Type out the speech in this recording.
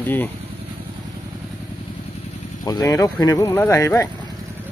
जोंथ' फैनोबो मोना जाहैबाय।